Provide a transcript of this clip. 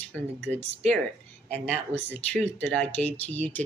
From the good spirit. And that was the truth that I gave to you today.